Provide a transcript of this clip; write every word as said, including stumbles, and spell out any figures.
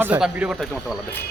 Video করতে তোমার ভালো।